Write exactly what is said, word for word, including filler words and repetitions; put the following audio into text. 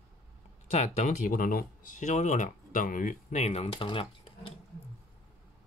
在等体过程中，吸收热量等于内能增量。